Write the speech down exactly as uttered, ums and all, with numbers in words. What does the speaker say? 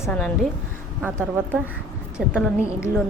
ఆ తర్వాత చెత్తలన్నీ ఇల్లు.